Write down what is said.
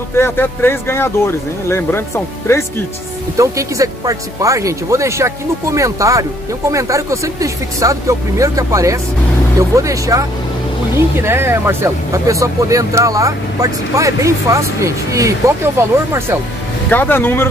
Ter até 3 ganhadores, hein? Lembrando que são 3 kits. Então quem quiser participar, gente, eu vou deixar aqui no comentário. Tem um comentário que eu sempre deixo fixado, que é o primeiro que aparece. Eu vou deixar o link, né, Marcelo? Para a pessoa poder entrar lá, participar. É bem fácil, gente. E qual que é o valor, Marcelo? Cada número